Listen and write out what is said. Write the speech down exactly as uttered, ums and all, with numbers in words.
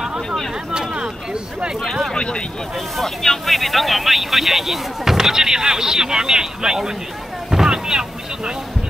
十块钱，一块钱一斤。新疆贝贝南瓜卖一块钱一斤，我这里还有蟹花面也卖一块钱一斤，大面糊小奶油。